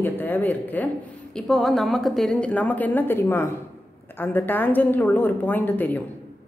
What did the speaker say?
இங்கே தேவை இருக்குது. இப்போது நமக்கு என்ன தெரியுமா? அந்த டேஞ்சன்டில் உள்ள ஒரு பாயிண்ட் தெரியும்.